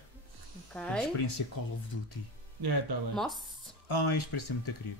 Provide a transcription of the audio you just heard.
Ok. A experiência Call of Duty. É, tá bem. Moss. Ai, isto parece ser muito querido.